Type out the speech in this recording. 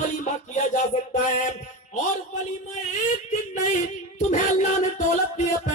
वलीमा किया जा सकता है। और वलीमा एक दिन नहीं, तुम्हें अल्लाह ने दौलत दी है।